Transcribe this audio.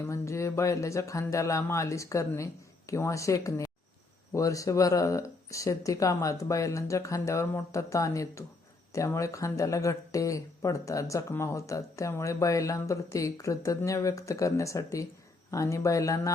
म्हणजे बैलाच्या खांद्याला मालिश करणे किंवा शेकणे. वर्षभरात शेतीकामात बैलांच्या खांद्यावर मोठा ताण येतो, त्यामुळे खांद्याला घट्टे पडतात, जखमा होतात. त्यामुळे बैलांप्रती कृतज्ञता व्यक्त करण्यासाठी आणि बैलांना.